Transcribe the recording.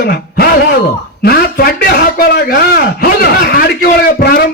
ಹೌದು ಹೌದು. ನಾ ಚಡ್ಡಿ ಹಾಕೊಳ್ಳಾಗ ಹೌದು. ಹಾಡಿಕೆ ಒಳಗೆ ಪ್ರಾರಂಭ.